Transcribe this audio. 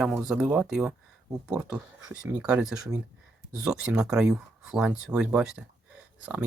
Прямо забивати його в упор, то щось мені кажеться, що він зовсім на краю фланцю. Ось бачите, самий.